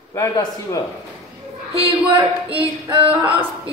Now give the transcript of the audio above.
Where does he work? He works in a hospital.